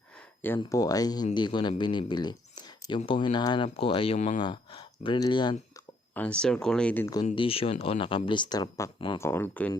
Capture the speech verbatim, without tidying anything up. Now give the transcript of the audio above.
Yan po ay hindi ko na binibili. Yung pong hinahanap ko ay yung mga brilliant uncirculated condition o naka-blister pack, mga ka-old coin.